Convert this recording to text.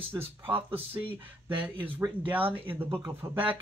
This prophecy that is written down in the book of Habakkuk.